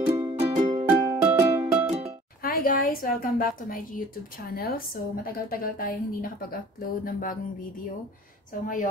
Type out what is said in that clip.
Hi guys! Welcome back to my YouTube channel. So, matagal-tagal tayong hindi nakapag-upload ng bagong video. So, ngayon,